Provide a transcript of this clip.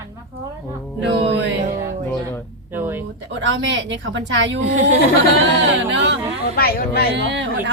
โอ้ โดย โดยโดย โดย โอ้แต่อดเอาแม่ยังเขาพรรษาอยู่เนาะ อดไปอดไปบ่ เอออด